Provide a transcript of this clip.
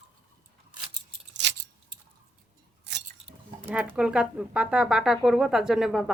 ঘাটকল পাতা বাটা করব, তার জন্য।